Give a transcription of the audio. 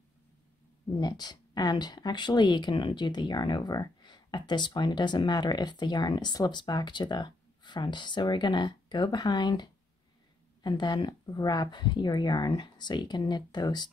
knit. And actually you can do the yarn over at this point. It doesn't matter if the yarn slips back to the front. So we're gonna go behind and then wrap your yarn so you can knit those.